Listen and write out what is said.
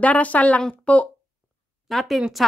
Darasal lang po natin sa